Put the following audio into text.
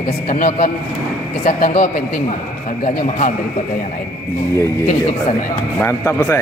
Karena kan kesehatan ko penting, harganya mahal daripada yang lain. Iya, iya. Mungkin itu pesan. Mantap, Bos.